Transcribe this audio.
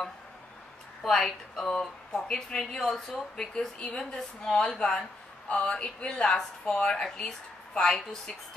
quite pocket friendly also, because even the small one, it will last for at least 5 to 6